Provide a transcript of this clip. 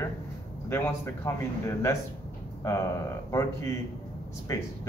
So they want to come in the less bulky space.